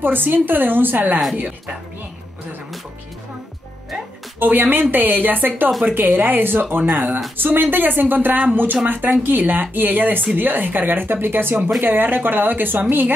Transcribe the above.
De un salario. Está bien, o sea, es muy poquito. ¿Eh? Obviamente ella aceptó porque era eso o nada. Su mente ya se encontraba mucho más tranquila y ella decidió descargar esta aplicación porque había recordado que su amiga